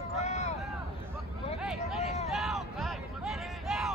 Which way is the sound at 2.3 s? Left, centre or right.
Centre.